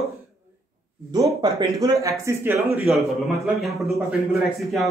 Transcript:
दो perpendicular axis के along resolve कर लो। मतलब यहाँ पर दो परपेंडिकुलर एक्सिस क्या।